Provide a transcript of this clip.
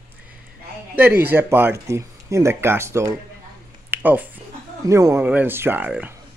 There is a party in the castle of New Hampshire.